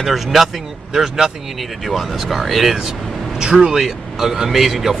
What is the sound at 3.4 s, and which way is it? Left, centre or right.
Speech, centre.